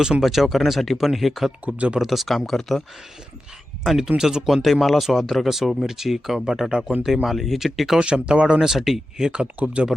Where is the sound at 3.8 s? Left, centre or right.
Centre.